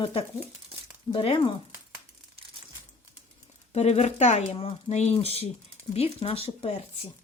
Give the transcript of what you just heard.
Отак беремо, перевертаємо на інший бік наші перці.